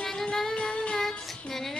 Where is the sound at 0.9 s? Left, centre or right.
Centre.